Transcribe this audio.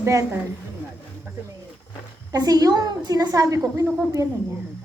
Better. Kasi yung sinasabi ko, kinukopya na niya.